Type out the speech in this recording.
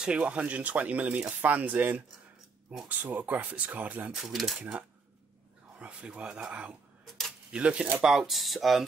Two 120mm fans in. What sort of graphics card length are we looking at? I'll roughly work that out. You're looking at about